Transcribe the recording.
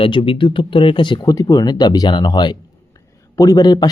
রাজ্য বিদ্যুৎ দপ্তরের কাছে ক্ষতিপূরণের দাবি জানানো হয়। পরিবারের।